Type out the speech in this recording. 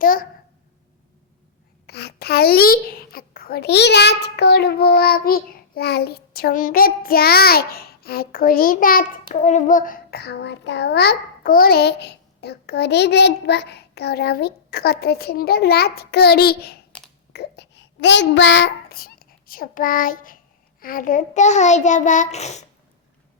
তো কাথালি এখনই নাচ করব আমি, লালির সঙ্গে যাই, এখনই নাচ করব। খাওয়া দাওয়া করে তখনই দেখবা কারণ আমি কত সুন্দর নাচ করি, দেখবা সবাই আনন্দ হয়ে যাবা।